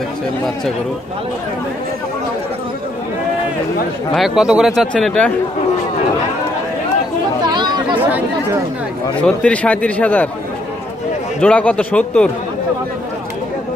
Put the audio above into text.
দেখছেন বাচ্চা গরু। ভাই কত করে চাচ্ছেন এটা? 36-37 হাজার। জোড়া কত? 70।